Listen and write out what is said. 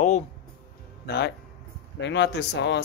Ohm. Đấy, đánh loa từ 6.